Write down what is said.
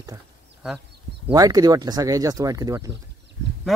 हा. वाईट कधी वाटलं? सगळ्यात जास्त वाईट कधी वाटलं होतं? नाही.